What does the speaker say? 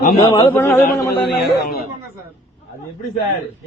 அதை பண்ண மாட்டாங்க. அது எப்படி சார்?